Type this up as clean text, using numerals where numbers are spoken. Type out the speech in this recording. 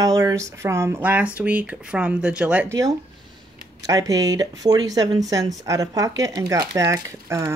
From last week from the Gillette deal. I paid 47 cents out of pocket and got back